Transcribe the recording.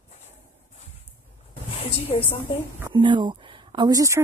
Did you hear something? No, I was just trying.